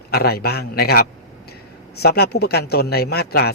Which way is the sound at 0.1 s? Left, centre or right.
Left.